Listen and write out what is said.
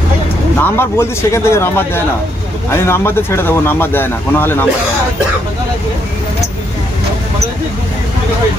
Number বলছি সেখান থেকে নাম্বার দেয় না। আমি নাম্বার দিয়ে ছেড়ে দেবো, নাম্বার দেয় না, কোনো হালে নাম্বার দেয় না।